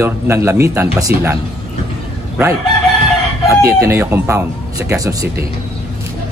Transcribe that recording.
Ng Lamitan, Basilan. Right at the Ateneo Compound sa Quezon City.